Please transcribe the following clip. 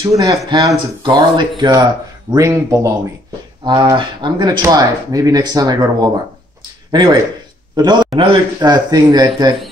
2.5 pounds of garlic ring bologna. I'm going to try it. Maybe next time I go to Walmart. Anyway, another thing that